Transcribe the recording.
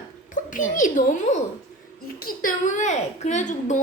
토핑이 너무 있기 때문에 그래가지고.